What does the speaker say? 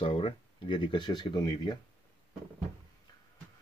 Αούρα, η διαδικασία σχεδόν ίδια.